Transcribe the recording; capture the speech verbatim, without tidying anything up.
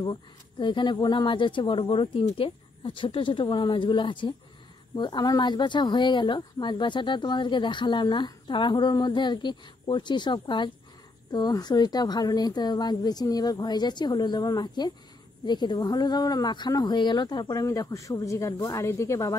তো এখানে পোনা মাছ আছে বড় বড় তিনটে, আর ছোট ছোট পোনা মাছগুলো আছে। আমার মাছ বাছা হয়ে গেল। মাছ বাছাটা তোমাদেরকে দেখালাম না, তাড়াহুড়োর মধ্যে আর কি করছি সব কাজ, তো শরীরটা ভালো নেই। তো মাছ বেছে নিয়ে এবার ঘরে যাচ্ছি, হলুদ লবণ মাখিয়ে রেখে দেবো। হলুদ লবণ মাখানো হয়ে গেল। তারপরে আমি দেখো সবজি কাটবো। আর এদিকে বাবা।